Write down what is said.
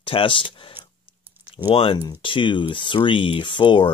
Test. 1, 2, 3, 4.